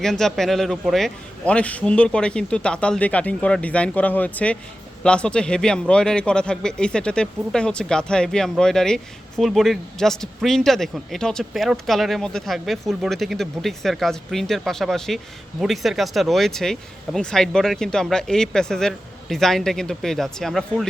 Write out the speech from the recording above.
Organza প্যানেলের উপরে অনেক সুন্দর করে কিন্তু তাতাল দিয়ে কাটিং করা ডিজাইন করা হয়েছে, প্লাস হচ্ছে হেভি এমব্রয়ডারি করা থাকবে। এই সেটটাতে পুরোটাই হচ্ছে গাথা হেভি এমব্রয়ডারি। ফুল বডির জাস্ট প্রিন্টটা দেখুন, এটা হচ্ছে প্যারট কালারের মধ্যে থাকবে। ফুল বডিতে কিন্তু বুটিক্সের কাজ, প্রিন্টের পাশাপাশি বুটিক্সের কাজটা রয়েছেই এবং সাইড বর্ডার কিন্তু আমরা এই প্যাসেজের ডিজাইনটা কিন্তু পেয়ে যাচ্ছি। আমরা ফুল।